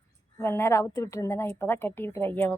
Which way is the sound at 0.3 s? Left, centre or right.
Centre.